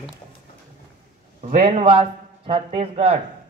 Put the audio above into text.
When was Chhattisgarh